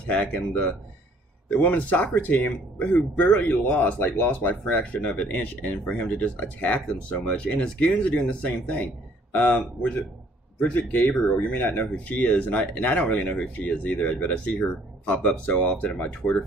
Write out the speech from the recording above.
Attacking the women's soccer team, who barely lost, like lost by a fraction of an inch, and for him to just attack them so much. And his goons are doing the same thing. Was it Brigitte Gabriel? You may not know who she is, and I don't really know who she is either, but I see her pop up so often in my Twitter.